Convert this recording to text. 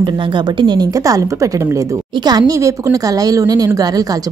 ఉంటున్నాం కాబట్టి నేను ఇంకా తాలింపు పెట్టడం లేదు. ఇక అన్ని వేపుకున్న కళాయిలోనే నేను గారెలు.